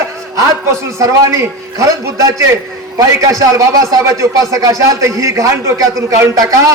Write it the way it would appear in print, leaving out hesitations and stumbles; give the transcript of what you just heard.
आजपासून सर्वांनी खरंच बुद्धाचे पाईक असाल, बाबासाहेबाचे उपासक असाल तर ही घाण डोक्यातून काढून टाका.